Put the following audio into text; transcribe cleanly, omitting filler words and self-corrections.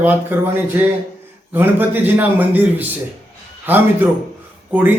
વાત કરવાની છે ગણપતિજીના મંદિર વિશે. હા મિત્રો, કોડી.